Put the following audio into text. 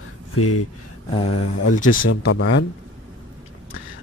في الجسم طبعا.